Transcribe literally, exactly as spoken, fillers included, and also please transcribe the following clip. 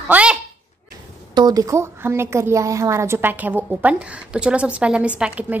ओए तो देखो हमने कर लिया है हमारा जो पैक है वो ओपन। तो चलो सबसे पहले हम इस पैकेट में।